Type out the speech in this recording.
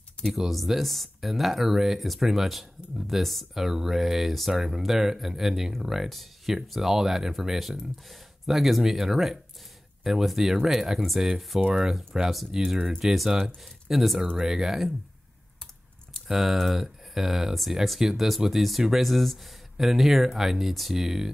Equals this, and that array is pretty much this array starting from there and ending right here. So all that information. So that gives me an array. And with the array, I can say for perhaps user JSON in this array guy. Let's see, execute this with these two braces. And in here, I need to